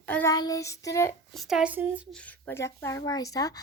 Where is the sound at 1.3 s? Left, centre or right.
Centre.